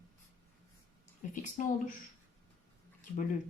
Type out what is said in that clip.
Fx ne olur? 2 bölü 3.